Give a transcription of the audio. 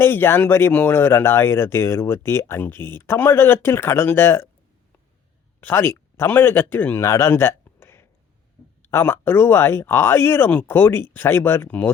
ஜனவரி 3, 2025. தமிழகத்தில் நடந்த, ஆமாம், ரூபாய் 1000 கோடி சைபர்.